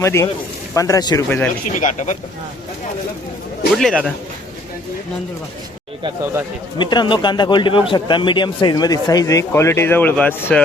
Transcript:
मध्ये 1500 रुपये झाले. कुठले दादा? मित्रांनो, कांदा क्वालिटी बघू शकता. मीडियम साईज मध्ये साईज आहे, क्वालिटी जवळपास.